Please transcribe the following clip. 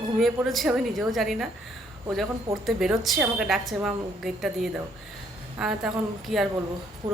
ঘুমিয়ে পড়েছি আমি নিজেও জানি না। ও যখন পড়তে বেরোচ্ছে আমাকে ডাকছে, মা গেটটা দিয়ে দাও। আর তখন কি আর বলবো, পুরো।